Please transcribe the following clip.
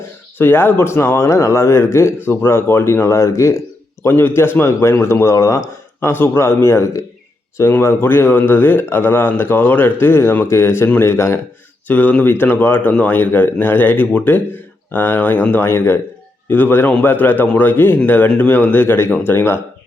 So earbuds நான் வாங்கினேன், நல்லாவே இருக்குது. சூப்பராக குவாலிட்டி நல்லா இருக்குது. கொஞ்சம் வித்தியாசமாக இருக்குது பயன்படுத்தும் போது, அவ்வளோதான். சூப்பராக அருமையாக இருக்குது. ஸோ எங்கள் கொரியர் வந்தது, அதெல்லாம் அந்த கவரோடு எடுத்து நமக்கு சென்ட் பண்ணியிருக்காங்க. ஸோ இது வந்து இத்தனை ப்ராடக்ட் வந்து வாங்கியிருக்காரு. நிறைய ஐடி போட்டு வந்து வாங்கியிருக்காரு. இது பார்த்தீங்கன்னா 9950 ரூபாய்க்கு இந்த ரெண்டுமே வந்து கிடைக்கும், சரிங்களா?